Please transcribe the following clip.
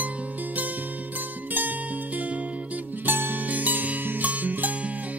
(no speech)